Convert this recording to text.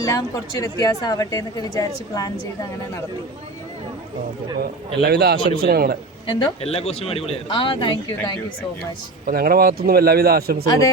എല്ലാം കുറച്ച് വ്യത്യാസമാവട്ടെ എന്നൊക്കെ വിചാരിച്ച് പ്ലാൻ ചെയ്ത് അങ്ങനെ നടത്തി. ഓക്കെ, അപ്പോൾ എല്ലാവിധ ആശംസകളും ഞങ്ങളുടെ. എന്തോ? എല്ലാ കോസ്റ്റ്യൂമും അടിപൊളിയായിരുന്നു. ആ, thank you, thank you so much. അപ്പോൾ ഞങ്ങളുടെ ഭാഗത്തുനിന്നും എല്ലാവിധ ആശംസകളും. അതെ.